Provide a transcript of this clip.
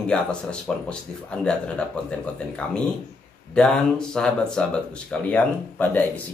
Hingga atas respon positif Anda terhadap konten-konten kami. Dan sahabat-sahabatku sekalian, pada edisi